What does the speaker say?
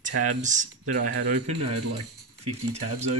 tabs that I had open. I had like 50 tabs open.